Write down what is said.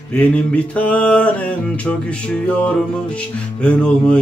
Benim bir tanem çok üşüyormuş, ben olmayınca.